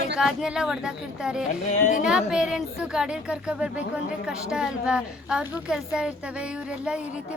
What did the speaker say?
ಗಾಜನ್ನೆಲ್ಲ ಹೊಡೆದಾಕಿರ್ತಾರೆ. ದಿನ ಪೇರೆಂಟ್ಸು ಗಾಡೀಲಿ ಕರ್ಕೊಬರ್ಬೇಕು ಅಂದರೆ ಕಷ್ಟ ಅಲ್ವಾ? ಅವ್ರಿಗೂ ಕೆಲಸ ಇರ್ತವೆ. ಇವರೆಲ್ಲ ಈ ರೀತಿ.